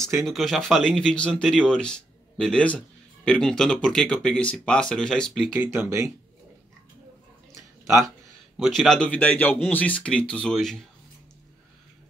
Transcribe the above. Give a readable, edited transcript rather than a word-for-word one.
Sendo que eu já falei em vídeos anteriores, beleza? Perguntando por que que eu peguei esse pássaro, eu já expliquei também, tá? Vou tirar a dúvida aí de alguns inscritos hoje.